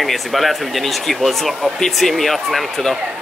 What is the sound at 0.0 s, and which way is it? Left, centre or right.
Speech, centre.